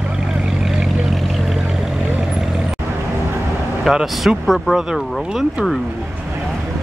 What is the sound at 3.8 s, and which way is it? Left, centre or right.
Speech, centre.